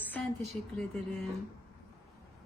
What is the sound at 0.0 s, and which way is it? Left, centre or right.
Speech, centre.